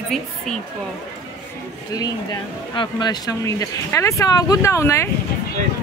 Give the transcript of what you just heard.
25, ó. Linda. Ó como elas estão lindas. Elas são algodão, né?